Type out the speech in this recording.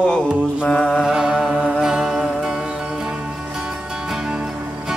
Más.